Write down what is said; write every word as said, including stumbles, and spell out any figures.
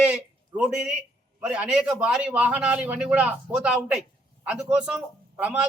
Road ఇది. మరి అనేక భారీ వాహనాలు ఇవన్నీ కూడా పోతా ఉంటాయి. అందుకోసం ప్రమాద.